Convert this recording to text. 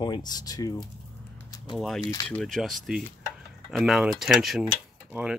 Points to allow you to adjust the amount of tension on it.